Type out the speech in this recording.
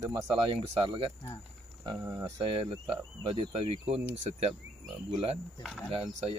Ada masalah yang besar lah kan. Saya letak baja Tawikun setiap bulan dan saya